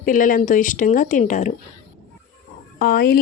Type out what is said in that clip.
పిల్లలు ఎంతో ఇష్టంగా తింటారు. ఆయిల్.